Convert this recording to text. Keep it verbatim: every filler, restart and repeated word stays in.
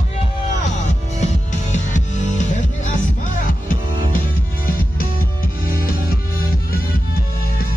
Happy Asmara.